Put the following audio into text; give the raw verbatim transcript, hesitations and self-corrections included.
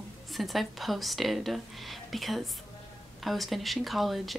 since I've posted because I was finishing college.